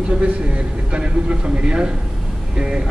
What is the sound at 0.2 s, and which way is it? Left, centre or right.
A man's voice, right.